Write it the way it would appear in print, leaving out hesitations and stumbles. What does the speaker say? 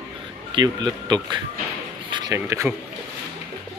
Cute lutuk thutthleng te khu.